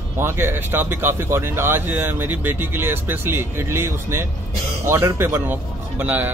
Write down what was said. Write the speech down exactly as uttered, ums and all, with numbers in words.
वहाँ के स्टाफ भी काफ़ी कोऑर्डिनेट। आज मेरी बेटी के लिए स्पेशली इडली उसने ऑर्डर पे बनवा बनाया।